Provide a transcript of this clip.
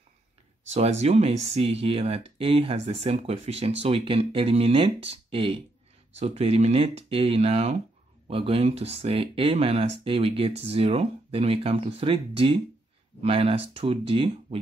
So as you may see here that a has the same coefficient, so we can eliminate a. So to eliminate a now, we're going to say a minus a, we get 0. Then we come to 3d minus 2d, we